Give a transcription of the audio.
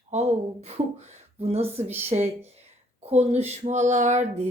Oh, bu nasıl bir şey? Konuşmalar,